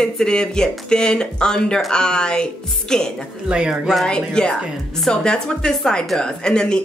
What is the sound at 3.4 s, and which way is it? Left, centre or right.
Speech, right.